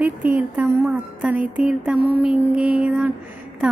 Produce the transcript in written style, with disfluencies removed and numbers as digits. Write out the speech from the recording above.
தீர்த்தம் அத்தனை தீர்த்தமும் இங்கேதான்.